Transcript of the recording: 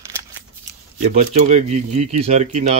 ये बच्चों के घी की सर की।